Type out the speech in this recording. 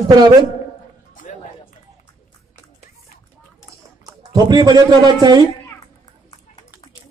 पर आवे। थोपड़ी बजैत रहबाक चाही।